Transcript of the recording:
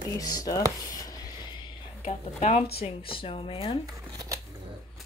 These stuff. I got the bouncing snowman.